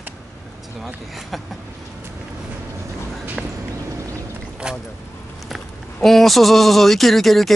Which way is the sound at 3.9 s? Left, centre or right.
Right.